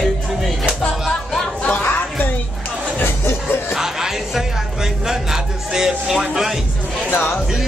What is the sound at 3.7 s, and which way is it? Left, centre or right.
Music, centre.